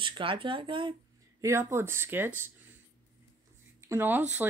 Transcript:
Subscribe to that guy. He uploads skits. And honestly,